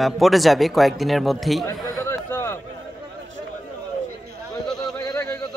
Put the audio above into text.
পড়ে যাবে কয়েকদিনের মধ্যেই।